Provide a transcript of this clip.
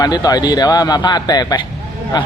มันที่ต่อยดีแต่ว่ามาพลาดแตกไปอ่ะ